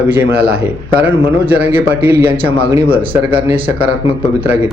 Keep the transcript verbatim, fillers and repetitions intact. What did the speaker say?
विजय मिळाला आहे, कारण मनोज जरांगे पाटील यांच्या मागणीवर सरकारने सकारात्मक पवित्रा घेतला.